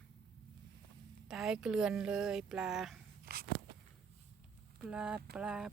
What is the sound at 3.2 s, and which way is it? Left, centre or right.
Biting, right.